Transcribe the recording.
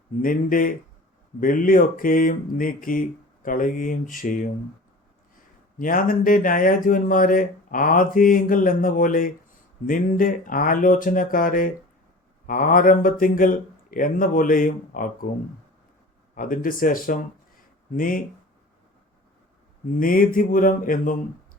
നിന്റെ വെള്ളിയൊക്കെയും നീക്കി കളയുകയും ചെയ്യും. ഞാൻ നിന്റെ ന്യായാധിപന്മാരെ ആദിയിങ്കൽ എന്ന പോലെ നിന്റെ ആലോചനക്കാരെ ആരംഭത്തിങ്കൽ എന്ന പോലെയും ആക്കും. അതിന്റെ ശേഷം നീ നീതിപുരം എന്നും.